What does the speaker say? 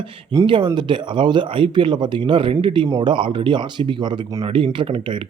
இங்கே வந்துட்டு அதாவது ஐபிஎல்ல பார்த்தீங்கன்னா ரெண்டு டீமோட ஆல்ரெடி ஆர்சிபிக்கு வரதுக்கு முன்னாடி இன்டர் கனெக்ட் ஆயிருக்கு.